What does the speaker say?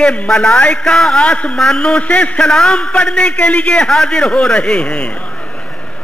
मलाइका आसमानों से सलाम पढ़ने के लिए हाजिर हो रहे हैं।